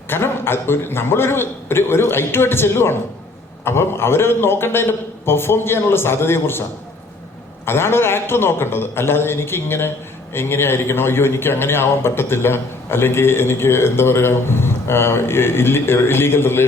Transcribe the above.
കാരണം നമ്മളൊരു ഒരു ഐറ്റമായിട്ട് ചെല്ലുവാണ്. അപ്പം അവരെ നോക്കേണ്ടതിന്റെ പെർഫോം ചെയ്യാനുള്ള സാധ്യതയെക്കുറിച്ചാണ്. അതാണ് ഒരു ആക്ടർ നോക്കേണ്ടത്. അല്ലാതെ എനിക്ക് ഇങ്ങനെ എങ്ങനെയായിരിക്കണം, അയ്യോ എനിക്ക് അങ്ങനെ ആവാൻ പറ്റത്തില്ല, അല്ലെങ്കിൽ എനിക്ക് എന്താ പറയുക, ഇല്ലീഗൽ.